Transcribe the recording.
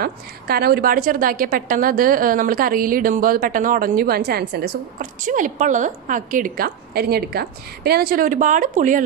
കാരണം ഒരുപാട് ചെറുതാക്കിയാൽ പെട്ടെന്ന് അത് നമ്മൾ കറിയിൽ ഇടുമ്പോൾ അത് പെട്ടെന്ന് ഉടഞ്ഞു പോകാൻ ചാൻസ് ഉണ്ട്. സോ കുറച്ച് വലിപ്പമുള്ളത് ആക്കിയെടുക്കുക, അരിഞ്ഞെടുക്കുക. പിന്നെ എന്ന് വെച്ചാൽ ഒരുപാട് പുളിയുള്ള